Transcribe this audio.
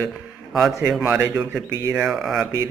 आज से हमारे जो उनसे पीर हैं, पीर।